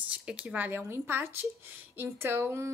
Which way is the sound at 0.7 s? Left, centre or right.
Right.